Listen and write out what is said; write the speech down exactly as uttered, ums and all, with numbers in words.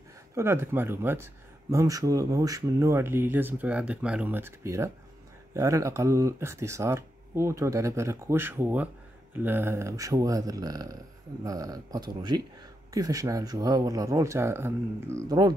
تعود عندك معلومات، ما همش ماهوش من النوع اللي لازم تعود عندك معلومات كبيرة، على الأقل اختصار، وتعود على بالك واش هو واش هو هذا ال pathologie وكيفاش نعالجوها، ولا ال rôle تاع ال rôle.